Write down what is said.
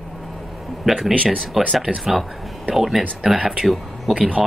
Recognitions or acceptance from the old men, then I have to working hard.